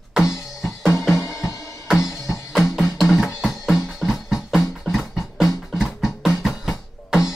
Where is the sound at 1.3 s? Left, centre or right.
Centre.